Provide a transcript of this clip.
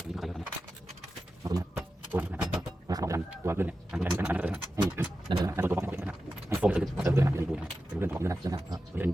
ตัวเรื่องเนี่ย ให้โฟมเติมเติมเติมเติมเรื่องของเรื่อง